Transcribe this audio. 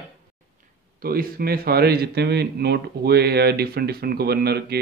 तो इसमें सारे जितने भी नोट हुए हैं different different governor के।